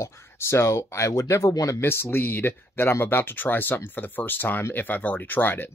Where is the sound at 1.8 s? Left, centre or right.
Left.